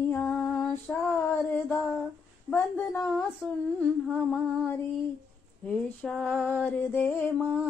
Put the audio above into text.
मैया शारदा वंदना सुन हमारी, हे शारदे माँ।